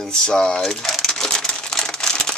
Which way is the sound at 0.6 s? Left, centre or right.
Centre.